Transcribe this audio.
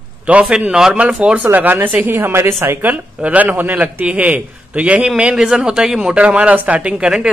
तो फिर normal force लगाने से ही हमारी साइकिल रन होने लगती है। तो यही मेन रीजन होता है कि मोटर हमारा स्टार्टिंग करंट।